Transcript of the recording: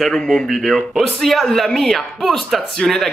Era un buon video. Ossia la mia postazione da